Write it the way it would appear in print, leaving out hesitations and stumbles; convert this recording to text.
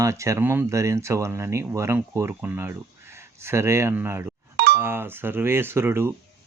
చర్మం ధరించవలనని వరం కోరుకున్నాడు. సరే అన్నాడు ఆ సర్వేశ్వరుడు.